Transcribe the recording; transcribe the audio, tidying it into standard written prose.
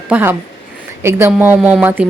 पहा, एकदम मऊ मऊ माती.